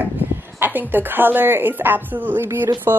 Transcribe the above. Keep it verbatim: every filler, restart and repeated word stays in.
I think the color is absolutely beautiful.